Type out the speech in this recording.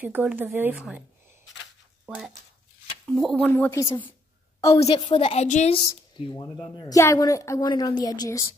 If you go to the very front. What? One more piece of... Oh, is it for the edges? Do you want it on there? Yeah, I want it on the edges.